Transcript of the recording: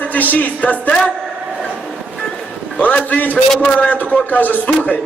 6 дасте? Вона стоїть, вилупила на мене тако, каже: "Слухай,